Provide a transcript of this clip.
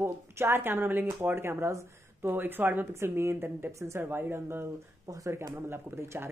चार कैमरा मिलेंगे, quad cameras, तो 108 megapixel main, then depth sensor, wide angle, बहुत सारे कैमरा, मतलब आपको पता ही चार।